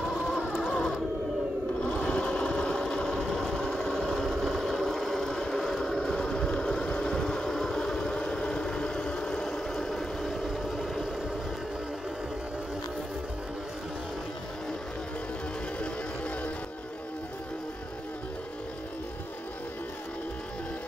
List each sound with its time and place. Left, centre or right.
0.7 s printer: centre
1.8 s sewing machine: left
3.9 s vehicle: centre
15.8 s music: left